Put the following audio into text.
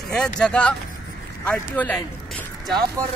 है जगह RTO land, जहाँ पर।